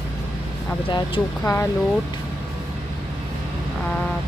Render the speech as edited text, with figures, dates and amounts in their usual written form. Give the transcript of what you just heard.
આ બધા ચોખા, લોટ, આ.